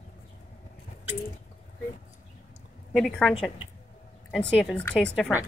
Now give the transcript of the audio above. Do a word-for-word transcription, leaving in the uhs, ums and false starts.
Maybe crunch it and see if it tastes different.